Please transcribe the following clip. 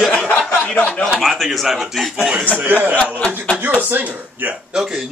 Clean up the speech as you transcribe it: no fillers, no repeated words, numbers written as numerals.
You don't know. My thing is I have a deep voice. Yeah, but you're a singer. Yeah. Okay.